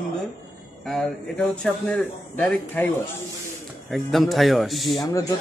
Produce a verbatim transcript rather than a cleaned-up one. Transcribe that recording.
সুন্দর। আর এটা হচ্ছে আপনার direct Thai wash, একদম থাই ওয়াশ। জি, আমরা।